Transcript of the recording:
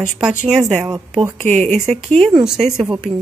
As patinhas dela, porque esse aqui, não sei se eu vou